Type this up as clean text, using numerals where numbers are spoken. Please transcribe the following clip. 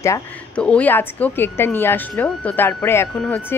তো ওই আজকেও কেকটা নিয়ে আসলো। তো তারপরে এখন হচ্ছে